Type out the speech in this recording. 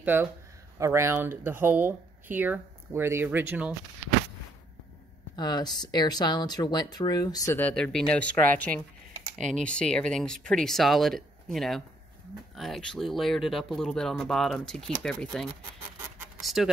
Around the hole here where the original air silencer went through so that there'd be no scratching. And you see everything's pretty solid. You know, I actually layered it up a little bit on the bottom to keep everything. Still got